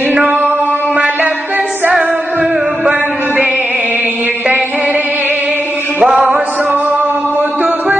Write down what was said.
No Malak सब बंदे ही ठहरे, गौसो कुतुब।